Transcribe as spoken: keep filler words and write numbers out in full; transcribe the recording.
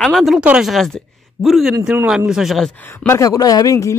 Maanta lugta hore shaqaystay, gurigan intan waa mil soo shaqaystay. Markaa ku dhahay habeenkii.